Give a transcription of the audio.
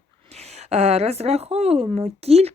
Розраховуємо кількість.